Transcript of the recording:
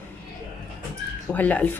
وهلا.